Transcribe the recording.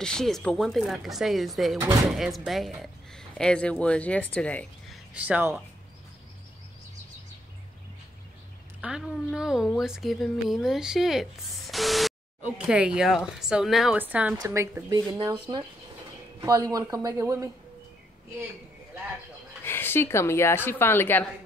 The shits, but one thing I can say is that it wasn't as bad as it was yesterday. So I don't know what's giving me the shits. Okay, y'all. So now it's time to make the big announcement. Paul, you want to come back here with me? Yeah, girl, I come out. She coming, y'all. She finally got.